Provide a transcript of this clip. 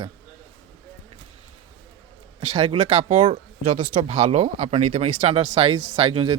শাড়িগুলো কাপড় যথেষ্ট ভালো, আপনারা নিতে পারেন। Standard size, size অনুযায়ী।